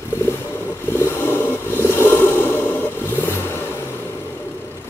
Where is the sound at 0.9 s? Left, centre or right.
Left.